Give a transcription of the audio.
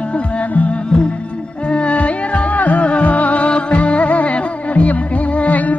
ក្លិនអើយរាល់ពេលរៀមកេង។